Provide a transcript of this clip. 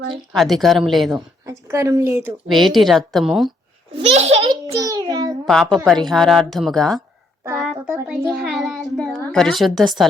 అధికారం లేదు. అధికారం లేదు. వేటి రక్తము పాప పరిహారార్థముగా పాప పరిహారార్థంగా పరిశుద్ధ స్థలం.